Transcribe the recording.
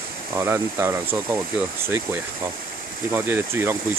哦，咱台湾人所讲的叫水鬼啊，吼。你看这个水拢非。